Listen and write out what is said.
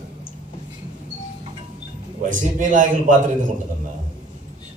YCP నాయకుల పాత్ర ఎందుకు ఉంటుందన్నా?